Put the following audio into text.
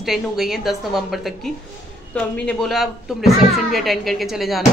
Extend हो गई है 10 नवंबर तक की। तो अम्मी ने बोला अब तुम रिसेप्शन भी अटेंड करके चले जाना।